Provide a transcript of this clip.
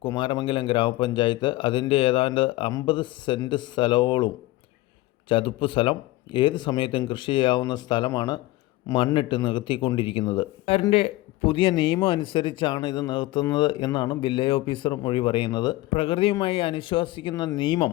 കുമാരമംഗലം ഗ്രാമപഞ്ചായത്ത്. അതിന്റെ ഏതാണ്ട് 50 സെൻറ്റ് സ്ഥലമോളം ചതുപ്പ് സ്ഥലം, ഏത് സമയത്തും കൃഷി ചെയ്യാവുന്ന സ്ഥലമാണ് മണ്ണിട്ട് നികത്തിക്കൊണ്ടിരിക്കുന്നത്. സർക്കാരിന്റെ പുതിയ നിയമം അനുസരിച്ചാണ് ഇത് നികത്തുന്നത് എന്നാണ് വില്ലേജ് ഓഫീസർ മൊഴി പറയുന്നത്. പ്രകൃതിയുമായി അനുശാസിക്കുന്ന നിയമം.